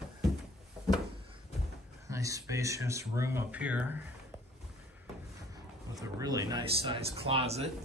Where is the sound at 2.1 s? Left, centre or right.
Centre.